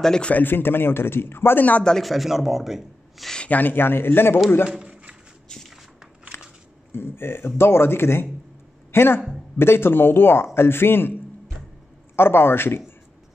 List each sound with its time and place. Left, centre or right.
0.0 s speech: centre
0.3 s speech: left
2.0 s a man's voice: centre
3.4 s speech: left
4.6 s a sound: centre
5.5 s a sound: centre
6.9 s speech: left
12.2 s speech: left